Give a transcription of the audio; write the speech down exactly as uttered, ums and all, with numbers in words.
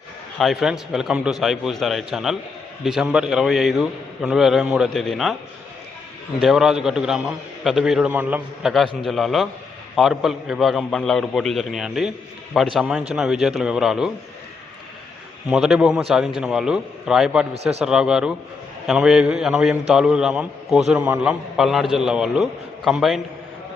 Hi friends, welcome to Sai Poojitha right channel. December ఇరవై ఐదు రెండు వేల ఇరవై మూడో తేదీన దేవరాజుగట్టు గ్రామం, పెద్దవీరుడు మండలం, ప్రకాశం జిల్లాలో ఆరుపల్ విభాగం బండ్లాగుడు పోటీలు జరిగినాయండి. వాటికి సంబంధించిన విజేతల వివరాలు. మొదటి బహుమతి సాధించిన వాళ్ళు రాయపాటి విశ్వేశ్వరరావు గారు, ఎనభై ఐదు ఎనభై ఎనిమిది తాలూరు గ్రామం, కోసూరు మండలం, పల్నాడు జిల్లా వాళ్ళు. కంబైన్డ్.